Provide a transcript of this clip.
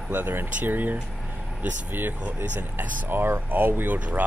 Leather interior. This vehicle is an SR all-wheel drive.